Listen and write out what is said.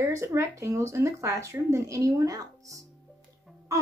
And rectangles in the classroom than anyone else.